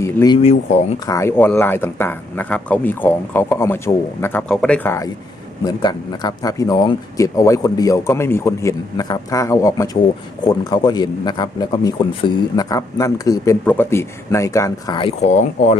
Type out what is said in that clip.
รีวิวของขายออนไลน์ต่างๆนะครับเขามีของเขาก็เอามาโชว์นะครับเขาก็ได้ขายเหมือนกันนะครับถ้าพี่น้องเก็บเอาไว้คนเดียวก็ไม่มีคนเห็นนะครับถ้าเอาออกมาโชว์คนเขาก็เห็นนะครับแล้วก็มีคนซื้อนะครับนั่นคือเป็นปกติในการขายของออน